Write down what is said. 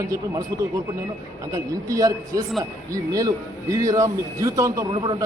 అని చెప్పి మనస్ఫూర్తిగా కోరుకుంటున్నాను. అంత ఎన్టీఆర్కి చేసిన ఈ మేలు బివి రామ్ మీకు జీవితాంతం రుణపడి ఉంటారు.